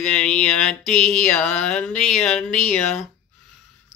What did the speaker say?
Dia, Lia, Lia.